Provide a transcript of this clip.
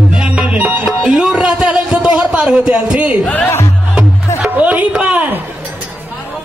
ध्यान नहीं दे। लूर रहते हलन तो तोहर पार होते हलथी। ओही पार।